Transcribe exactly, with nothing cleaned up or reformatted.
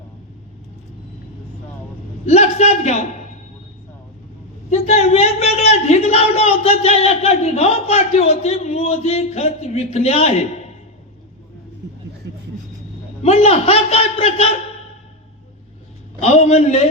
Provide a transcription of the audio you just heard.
लक्षात घ्या, तिथे वेगवेगळ्या ढीग लावलं होतं. त्या एका ढिगाव पाठी होती, मोदी खत विकणे आहे. म्हणलं, हा काय प्रकार? अहो म्हणले.